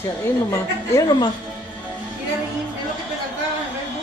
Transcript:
Mira nomás, mira nomás. Mira, es lo que te faltaba, Red.